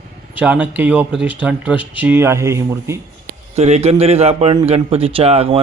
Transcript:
चाणक्य युवा प्रतिष्ठान ट्रस्टची आहे ही मूर्ती. तर एकंदरीत आपण गणपतीच्या आगमन.